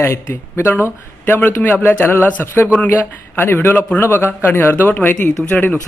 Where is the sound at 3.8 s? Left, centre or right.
Left.